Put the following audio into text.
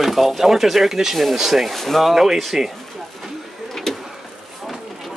I wonder if there's air conditioning in this thing. No. No AC.